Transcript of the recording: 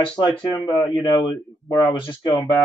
I select him, you know, where I was just going back.